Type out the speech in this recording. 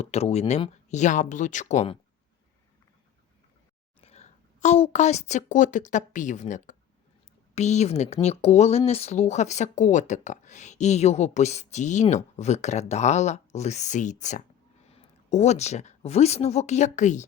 Отруйним яблучком. А у казці "Котик та півник" півник ніколи не слухався котика, і його постійно викрадала лисиця. Отже, висновок який?